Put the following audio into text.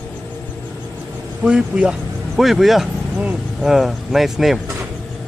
Pui Puya. Pui Puya. Nice name.